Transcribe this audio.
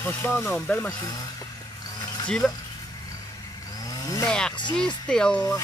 Franchement, non, belle machine. Stihl. Merci Stihl.